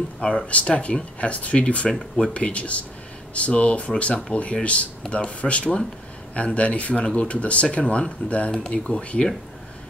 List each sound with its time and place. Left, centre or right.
0.2 s speech: left
8.5 s speech: left